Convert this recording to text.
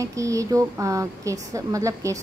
कि ये जो केसर मतलब केसर।